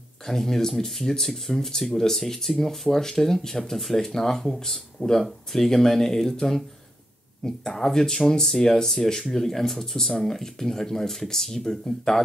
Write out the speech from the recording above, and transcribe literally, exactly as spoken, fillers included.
Kann ich mir das mit vierzig, fünfzig oder sechzig noch vorstellen? Ich habe dann vielleicht Nachwuchs oder pflege meine Eltern. Und da wird es schon sehr, sehr schwierig, einfach zu sagen, ich bin halt mal flexibel. Und da